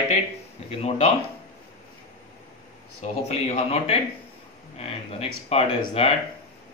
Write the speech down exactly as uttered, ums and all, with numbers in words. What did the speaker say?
It, you can note down. So hopefully you have noted. And the next part is that.